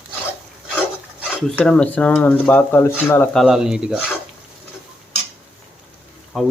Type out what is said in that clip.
చూసారా మిశ్రమం ఎంత బాగా కలుస్తుందో, అలా కలాలి నీట్గా. ఆ.